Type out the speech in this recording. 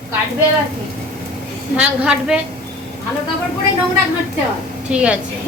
কাটবে আবার কি? হ্যাঁ ঘাটবে। ভালো কাপড় পরে নোংরা ঘাঁটতে হয়। ঠিক আছে।